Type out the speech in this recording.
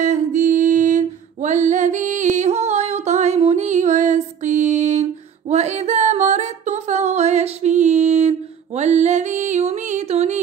سيهدين والذي هو يطعمني ويسقين وإذا مرضت فهو يشفين والذي يميتني.